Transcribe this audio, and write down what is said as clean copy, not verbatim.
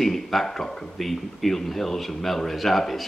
Scenic backdrop of the Eildon Hills and Melrose Abbeys.